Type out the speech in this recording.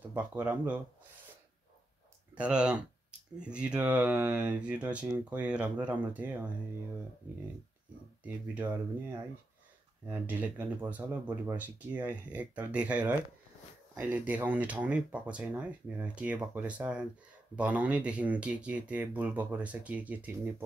भएको राम्रो हो। तर भिडियो चाहिँ कोही राम्रो राम्रो थिए, यो त्यो भिडियोहरू पनि है डिलिट गर्नुपर्छ होला। भोलि पर्सि के है एकताल देखाएर है, अहिले देखाउने ठाउँ नै पाएको छैन है। मेरो के भएको रहेछ, बनाउनैदेखि के के त्यो भुल भएको रहेछ, के के थिच्ने।